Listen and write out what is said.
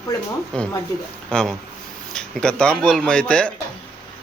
అప్పడము, మజ్జిగ. ఇంకా తాంబూలం అయితే.